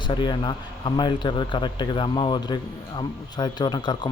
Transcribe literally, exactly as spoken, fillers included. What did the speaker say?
ಸರಿ ಅಣ್ಣ, ಅಮ್ಮ ಹೇಳ್ತಿರೋದು ಕರೆಕ್ಟಾಗಿದೆ. ಅಮ್ಮ ಹೋದರೆ ಸಾಹಿತ್ಯವ್ರನ್ನ ಕರ್ಕೊಂಡ್.